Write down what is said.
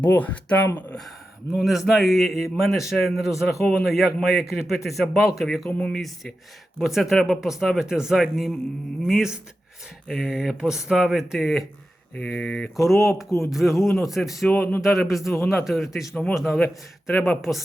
Бо там, ну не знаю, в мене ще не розраховано, як має кріпитися балка, в якому місці. Бо це треба поставити задній міст, поставити коробку, двигун, це все. Ну, навіть без двигуна теоретично можна, але треба поставити.